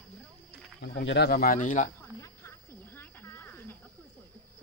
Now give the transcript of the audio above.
มันคงจะได้ประมาณนี้ละ